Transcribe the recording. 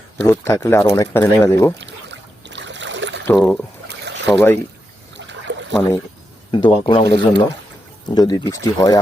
রোদ থাকলে আরো অনেক পানি নেমে যাব। তো সবাই মানে দোয়া করুন আমাদের জন্য, যদি বৃষ্টি হয়।